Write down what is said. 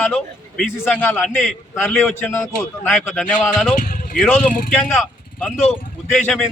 BC సంఘాలు అన్ని తరలి వచ్చినందుకు నా యొక్క ధన్యవాదాలు. ఈరోజు ముఖ్యంగా బంధు ఉద్దేశం.